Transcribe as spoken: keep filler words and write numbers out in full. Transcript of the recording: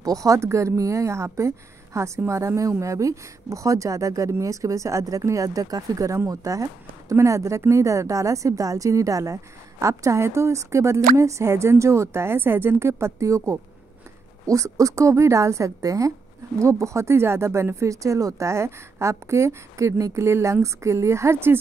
बहुत गर्मी है यहाँ पे, हासीमारा में हूँ मैं अभी, बहुत ज़्यादा गर्मी है, इसकी वजह से अदरक नहीं, अदरक काफ़ी गर्म होता है तो मैंने अदरक नहीं डाला, सिर्फ दालचीनी डाला है। आप चाहें तो इसके बदले में सहजन जो होता है, सहजन के पत्तियों को उस उसको भी डाल सकते हैं, वो बहुत ही ज़्यादा बेनिफिशियल होता है आपके किडनी के लिए, लंग्स के लिए, हर चीज़।